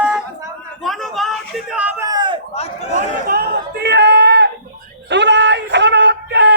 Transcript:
গণভোট দিতে হবে। গণভোট দিয়ে জুলাই সনদকে।